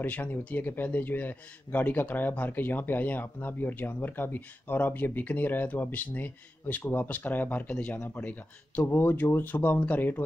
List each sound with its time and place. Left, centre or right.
0.0 s a man's voice: left
7.1 s a man's voice: left